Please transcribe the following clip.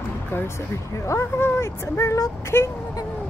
Cars are here. Oh, it's overlooking.